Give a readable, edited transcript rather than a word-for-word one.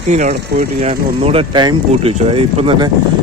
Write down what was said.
അവിടെ പോയിട്ട് ഞാൻ ഒന്നുകൂടെ ടൈം കൂട്ടി വെച്ചു. അതായത് ഇപ്പം തന്നെ